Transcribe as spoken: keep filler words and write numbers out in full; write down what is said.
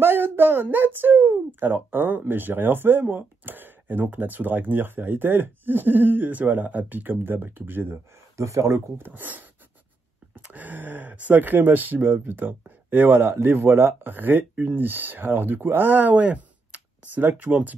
Maillot de bain, Natsu. Alors, un, mais j'ai rien fait, moi. Et donc, Natsu Dragneel, Fairy Tail. Et voilà, Happy comme d'hab, qui est obligé de, de faire le con, putain. Sacré Mashima, putain. Et voilà, les voilà réunis. Alors du coup, ah ouais, c'est là que tu vois un petit